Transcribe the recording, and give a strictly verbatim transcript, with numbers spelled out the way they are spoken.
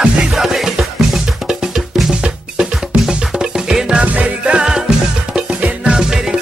En América, en América.